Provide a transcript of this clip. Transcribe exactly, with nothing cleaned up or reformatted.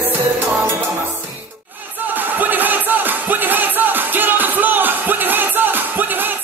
Put your hands up, put your hands up, get on the floor, put your hands up, put your hands.